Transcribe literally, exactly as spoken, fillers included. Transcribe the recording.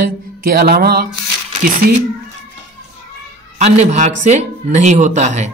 के अलावा किसी अन्य भाग से नहीं होता है।